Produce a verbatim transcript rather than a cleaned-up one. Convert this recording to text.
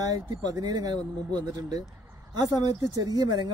രണ്ടായിരത്തി പതിനേഴ് അങ്ങനെ മുമ്പ് വന്നിട്ടുണ്ട്. ആ സമയത്ത് ചെറിയ മരങ്ങൾ.